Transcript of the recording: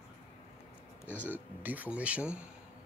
There's a deformation.